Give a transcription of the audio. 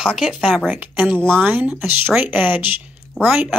Pocket fabric and line a straight edge right